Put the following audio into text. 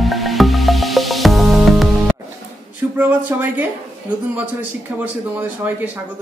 সুপ্রভাত সবাইকে, নতুন বছরের শিক্ষাবর্ষে তোমাদের সবাইকে স্বাগত।